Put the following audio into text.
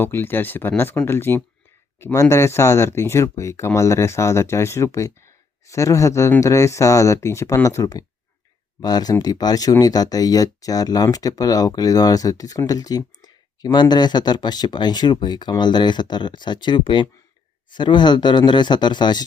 अवकली 450 क्विंटलची, किमान दर आहे 6300 रुपये, कमाल दर आहे 6400 रुपये, सर्वसाधारण दर आहे 6350 रुपये. बाजार समिती पारशिवनी जात आहे H4 लांब स्टेपल, अवकली 2037 क्विंटलची, किमान दर आहे 7580 रुपये, कमाल दर आहे 7700 रुपये, सर्वसाधारण दर आहे 7600.